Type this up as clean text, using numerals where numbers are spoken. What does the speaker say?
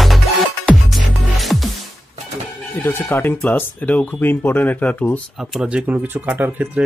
এটা হচ্ছে cutting plus, এটাও খুবই ইম্পর্টেন্ট একটা টুলস। আপনারা যে কোনো কিছু কাটার ক্ষেত্রে।